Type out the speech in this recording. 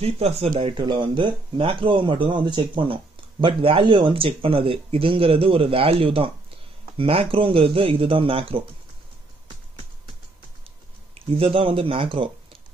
Pre processor டைரக்டிவ்ல வந்து மேக்ரோவை மட்டும்தான் வந்து செக் பண்ணோம். பட் வேல்யூ வந்து செக் பண்ணாது. இதுங்கிறது ஒரு வேல்யூ தான், மேக்ரோங்கிறது இதுதான் மேக்ரோ, இதை தான் வந்து மேக்ரோ.